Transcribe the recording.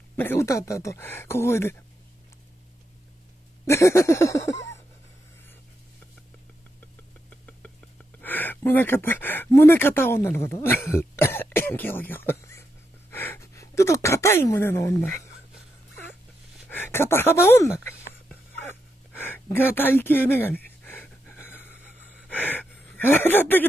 なんか歌った後、小声で。胸肩女のこと。ギョギョ。ちょっと硬い胸の女。肩幅女。ガタイ系メガネ。腹立ってき